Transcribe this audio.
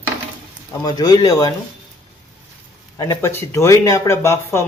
આમાં જોઈ લેવાનું અને પછી ધોઈને આપણે બાફવા.